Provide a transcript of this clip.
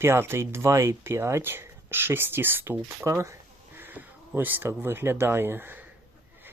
П'ятий 2,5, шестиступка. Ось так виглядає.